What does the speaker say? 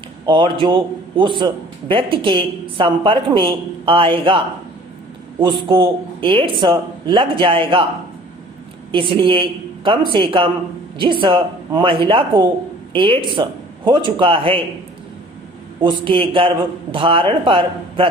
और जो उस व्यक्ति के संपर्क में आएगा उसको एड्स लग जाएगा। इसलिए कम से कम जिस महिला को एड्स हो चुका है उसके गर्भ धारण पर।